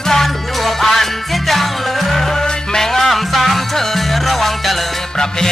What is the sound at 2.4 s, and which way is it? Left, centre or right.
Music, left.